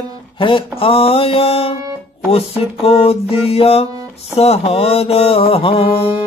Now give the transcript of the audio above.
है आया, उसको दिया सहारा। हाँ।